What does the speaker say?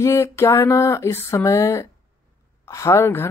ये क्या है ना, इस समय हर घर।